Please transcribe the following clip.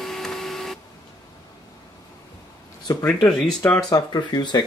So printer restarts after a few seconds.